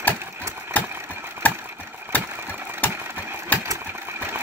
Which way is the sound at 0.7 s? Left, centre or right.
Left.